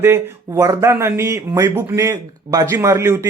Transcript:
वरदान आणि महबूबने बाजी मारली होती.